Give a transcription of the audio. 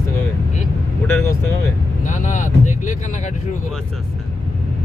হবে? হুম? ওটার কষ্ট হবে? না না, দেখলে কান্নাকাটি শুরু করবে। আচ্ছা আচ্ছা।